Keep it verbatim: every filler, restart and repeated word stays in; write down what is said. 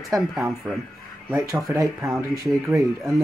ten pounds for them. Rach offered eight pounds and she agreed. And